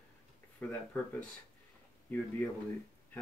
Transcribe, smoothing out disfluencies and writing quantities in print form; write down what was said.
For that purpose, you would be able to